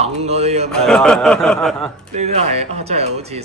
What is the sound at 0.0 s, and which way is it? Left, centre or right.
Speech, centre.